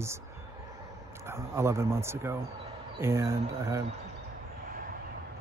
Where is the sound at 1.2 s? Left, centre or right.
Centre.